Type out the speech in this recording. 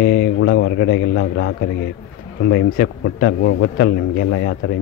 ಕೂಡ ಹೊರಗಡೆಗೆಲ್ಲ ಗ್ರಾಹಕರಿಗೆ ತುಂಬ ಹಿಂಸೆ ಕೊಟ್ಟ ಗೊತ್ತಲ್ಲ ನಿಮಗೆಲ್ಲ ಯಾವ ಥರ.